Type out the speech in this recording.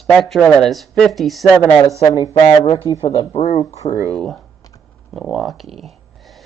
Spectra, that is 57 out of 75. Rookie for the Brew Crew, Milwaukee.